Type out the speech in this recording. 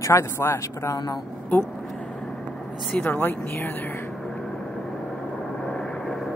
Try the flash, but I don't know. Oh, I see their light in the air there.